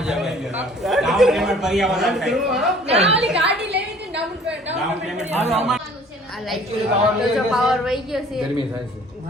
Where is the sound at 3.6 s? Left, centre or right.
Right.